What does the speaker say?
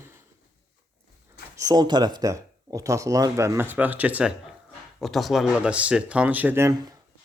Sol tərəfdə otaqlar və mətbəx, keçək. Otaqlarla da sizi tanış edim.